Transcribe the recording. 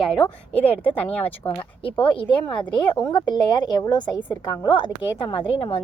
ஆகிடும். இதை எடுத்து தனியாக வச்சுக்கோங்க. இப்போது இதே மாதிரி உங்கள் பிள்ளையார் எவ்வளோ சைஸ் இருக்காங்களோ அதுக்கேற்ற மாதிரி நம்ம வந்து.